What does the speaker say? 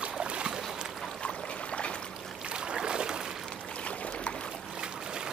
(no speech)